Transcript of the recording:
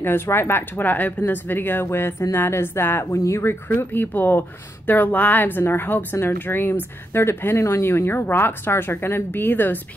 It goes right back to what I opened this video with, and that is that when you recruit people, their lives and their hopes and their dreams, they're depending on you, and your rock stars are going to be those